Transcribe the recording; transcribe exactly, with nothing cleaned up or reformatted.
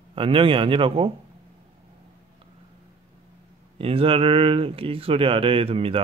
안녕이 아니라고? 인사를 끼익소리 아래에 둡니다.